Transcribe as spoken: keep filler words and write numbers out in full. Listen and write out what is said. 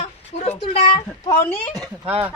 পুরুষ তুলটা থওনি। হ্যাঁ।